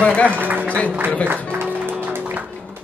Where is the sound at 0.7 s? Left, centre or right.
Left.